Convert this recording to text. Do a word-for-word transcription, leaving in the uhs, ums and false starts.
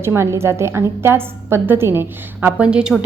मानली जाते आणि त्याच पद्धतीने आपण जे छोटे.